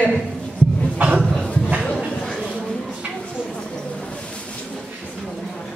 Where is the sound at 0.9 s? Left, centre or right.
Right.